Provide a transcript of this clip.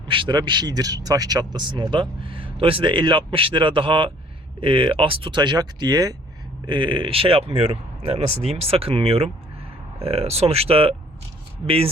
Lira bir şeydir. Taş çatlasın o da. Dolayısıyla 50-60 lira daha az tutacak diye şey yapmıyorum. Nasıl diyeyim? Sakınmıyorum. Sonuçta benzin